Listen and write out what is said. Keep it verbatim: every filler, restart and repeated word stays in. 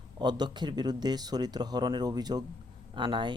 অধ্যক্ষের বিরুদ্ধে চরিত্র হননের অভিযোগ আনায়।